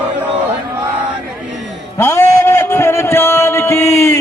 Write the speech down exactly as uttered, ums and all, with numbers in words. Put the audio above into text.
Ram Lakshman Janaki.